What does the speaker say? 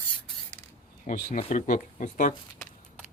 Ось, наприклад, ось так.